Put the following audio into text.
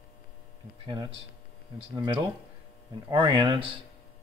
And pin it into the middle and orient it.